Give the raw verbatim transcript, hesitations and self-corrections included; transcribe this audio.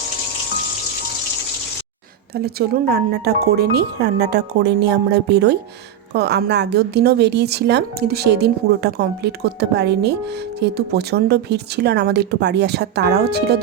তাহলে চলুন রান্নাটা করে নিই। রান্নাটা করে নিয়ে আমরা বেরোই। আমরা আগের দিনও বেরিয়েছিলাম, কিন্তু সেদিন পুরোটা কমপ্লিট করতে পারিনি, যেহেতু প্রচণ্ড ভিড় ছিল আর আমাদের একটু বাড়ি আসার তাড়াও ছিল।